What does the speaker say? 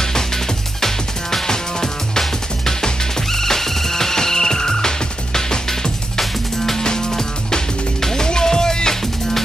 Woi.